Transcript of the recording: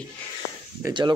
ते चलो।